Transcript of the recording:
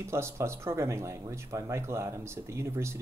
C++ programming language by Michael Adams at the University